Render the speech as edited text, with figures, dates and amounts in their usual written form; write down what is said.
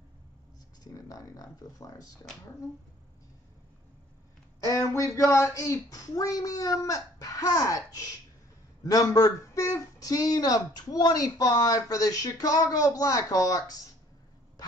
16 of 99 for the Flyers, Scott Hartnell. And we've got a premium patch, numbered 15 of 25 for the Chicago Blackhawks,